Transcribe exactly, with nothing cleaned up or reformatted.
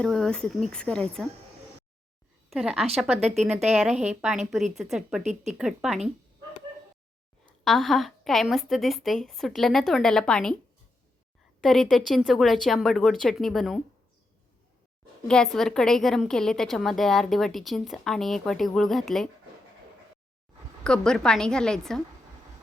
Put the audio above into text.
व्यवस्थित मिक्स करायचं. तर अशा पद्धतीनं तयार आहे पाणीपुरीचं चटपटीत तिखट पाणी. आहा, काय मस्त दिसते, सुटलं ना तोंडाला पाणी. तर इथे चिंच गुळाची आंबट गोड चटणी बनवू. गॅसवर कढई गरम केले, त्याच्यामध्ये अर्धी वाटी चिंच आणि एक वाटी गूळ घातले. कपभर पाणी घालायचं.